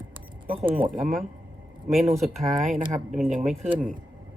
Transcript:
ก็คงหมดแล้วมั้ง เมนูสุดท้ายนะครับ มันยังไม่ขึ้น